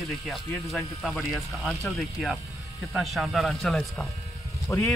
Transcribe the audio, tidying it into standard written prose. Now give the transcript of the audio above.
ये देखिए आप, ये डिजाइन कितना बढ़िया है। इसका आंचल देखिए आप, कितना शानदार आंचल है इसका। और ये